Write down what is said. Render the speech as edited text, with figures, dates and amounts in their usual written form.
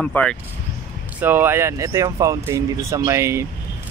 Park. So ayan, ito yung fountain dito sa may